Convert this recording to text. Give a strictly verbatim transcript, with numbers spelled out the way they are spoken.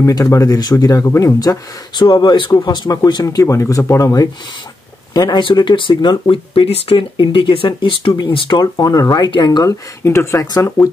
मेथडबाट धेरै सोधिरहेको पनि हुन्छ। सो अब यसको फर्स्टमा क्वेसन के भनेको छ पढौँ है। An isolated signal with pedestrian indication is to be installed on a right angle intersection with.